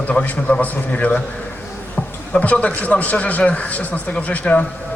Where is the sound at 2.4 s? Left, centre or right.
Left.